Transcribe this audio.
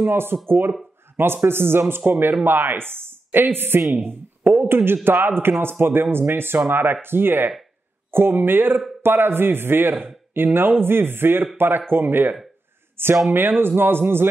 Nosso corpo, nós precisamos comer mais. Enfim, outro ditado que nós podemos mencionar aqui é: comer para viver e não viver para comer. Se ao menos nós nos